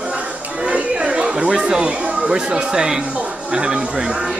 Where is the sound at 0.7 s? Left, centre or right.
Right.